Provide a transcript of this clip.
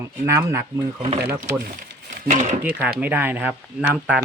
น้ำหนักมือของแต่ละคน นี่ที่ขาดไม่ได้นะครับ น้ำตาล